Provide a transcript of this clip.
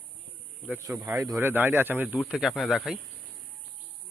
দেখছো ভাই ধরে দাঁড়িয়ে আছে, আমি দূর থেকে আপনাকে দেখাই।